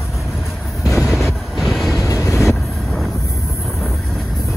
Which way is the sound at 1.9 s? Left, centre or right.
Left.